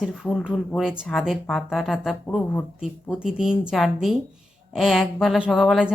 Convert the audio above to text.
ফুল টুল পড়ে ছাদের পাতা টাতা পুরো ভর্তি। প্রতিদিন ঝাড় দিই, একবেলা সকালবেলা।